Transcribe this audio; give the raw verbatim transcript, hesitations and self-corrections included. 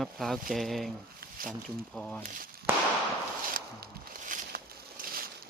มะพร้าวแกงตันชุมพร